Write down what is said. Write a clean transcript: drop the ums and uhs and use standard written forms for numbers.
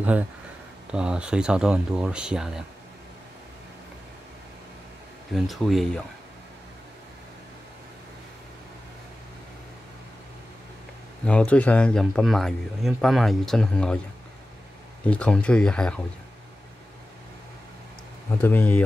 看，对啊，水草都很多虾这样，远处也有。然后最喜欢养斑马鱼了，因为斑马鱼真的很好养，比孔雀鱼还好养。然后这边也有。